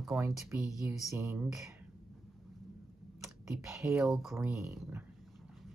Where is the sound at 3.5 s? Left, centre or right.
Centre.